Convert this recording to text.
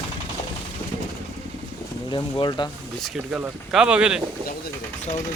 Medium गोल्टा, biscuit colour. का भाव गेले?